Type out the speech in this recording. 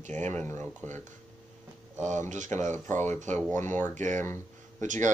Game in real quick. I'm just gonna probably play one more game. Let you guys.